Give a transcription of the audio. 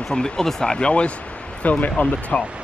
From the other side, we always film it on the top.